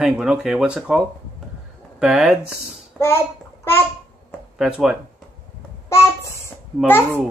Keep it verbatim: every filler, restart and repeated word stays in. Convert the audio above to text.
Penguin. Okay, what's it called? Bads. Bad, bad. That's what? That's Maru.